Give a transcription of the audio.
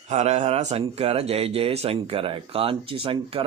Hara Hara Sankara Jaya Jaya Sankara, Kanchi Sankara.